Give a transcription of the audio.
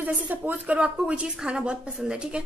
जैसे सपोज करो आपको कोई चीज खाना बहुत पसंद है, ठीक है।